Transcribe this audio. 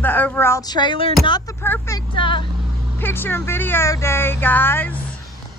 The overall trailer, not the perfect picture and video day, guys.